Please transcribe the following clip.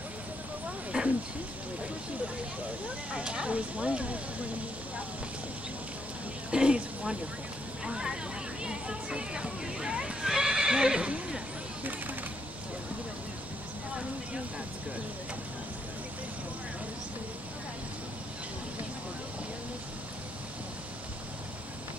She's really pushy about it. There was one guy she went in with. He's wonderful. I love him. And I said, "Sir, no, stand up." She's fine. So, you know, there was never any tension That's good. between us. That's good. She was just the dearest.